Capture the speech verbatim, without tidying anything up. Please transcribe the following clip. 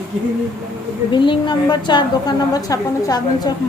Building number চার, দোকান number ছাপ্পান্ন, চাঁদনি চক।